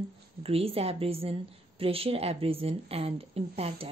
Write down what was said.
grease abrasion, pressure abrasion and impact.